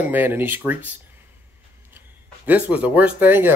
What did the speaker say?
Man in these streets. This was the worst thing ever.